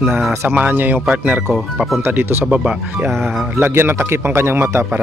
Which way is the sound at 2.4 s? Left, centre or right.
Centre.